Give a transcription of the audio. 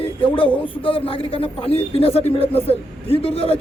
एवढं होऊन सुद्धा जर नागरिकांना पाणी पिण्यासाठी मिळत नसेल, ही दुर्दैवाची.